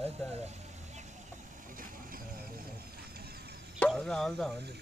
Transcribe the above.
அவ்வளோதான், அவ்வளோதான் வந்து.